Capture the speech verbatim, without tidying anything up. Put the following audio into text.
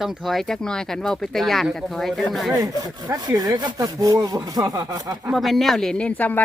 ต้องถอยจักหน่อยคันเว้าเป็นตะย่านก็ถอยจักหน่อย ถ้าติดเลยกับตะปูบ่ บ่แม่นแนวเหรียญเน้นซ้ำว่า